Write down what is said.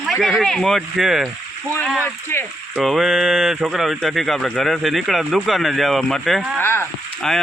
કેવી મોજ છે? ફૂલ મોજ છે. તો હવે છોકરા વિચારથી કે આપણે ઘરેથી નીકળ્યા દુકાને જવા માટે. હા. અહીંયા.